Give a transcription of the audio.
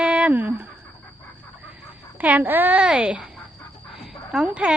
น แทนเอ้ย น้องแท